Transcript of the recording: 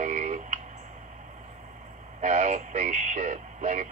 Me. And I don't say shit. 94.